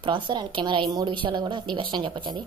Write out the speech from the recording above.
Processor and camera ఈ మూడు విషయాల్లో కూడా the best అని చెప్పొచ్చు అది.